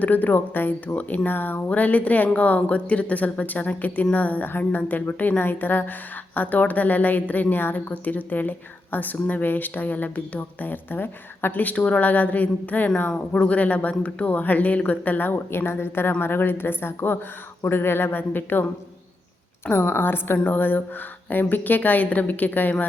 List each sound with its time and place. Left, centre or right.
0.0 s a woman's voice: left
19.6 s a woman's voice: left